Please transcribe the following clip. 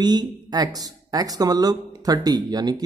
3x, x का मतलब 30 यानी कि।